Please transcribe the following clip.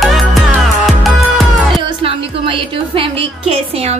Hello अस्सलाम वालेकुम my YouTube family, कैसे हैं आप?